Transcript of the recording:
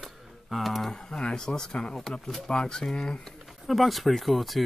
Alright, so let's kind of open up this box here. The box is pretty cool too.